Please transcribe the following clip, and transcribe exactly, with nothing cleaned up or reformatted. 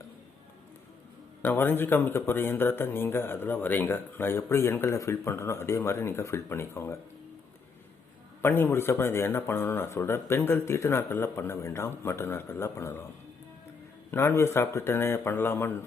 நான் வரைஞ்சி காமிக்க போகிற இயந்திரத்தை நீங்கள் அதில் வரைங்க. நான் எப்படி எண்களை ஃபில் பண்ணுறேனோ அதே மாதிரி நீங்கள் ஃபில் பண்ணிக்கோங்க. பண்ணி முடிச்சப்பறம் இதை என்ன பண்ணணும்னு நான் சொல்கிறேன். பெண்கள் தீட்டு நாட்களில் பண்ண வேண்டாம், மற்ற நாட்களில் பண்ணலாம். நான்வெஜ் சாப்பிட்டுட்டேனே பண்ணலாமான்னு.